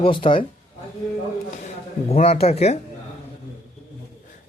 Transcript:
অবস্থায় ঘোড়াটাকে।